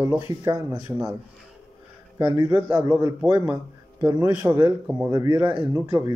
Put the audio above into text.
Ideológica nacional. Ganivet habló del poema, pero no hizo de él, como debiera, el núcleo.